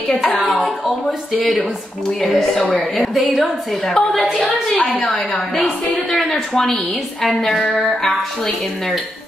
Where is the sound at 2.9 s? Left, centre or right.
Centre.